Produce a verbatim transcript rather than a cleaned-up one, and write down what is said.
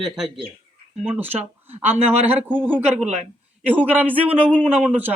খাই গিয়ে। মন্ডল সাহেব, আপনি আমার হার খুব হুকার করলেন, এই হুকার আমি জীবনে ভুলবো না মন্ডল সাহেব।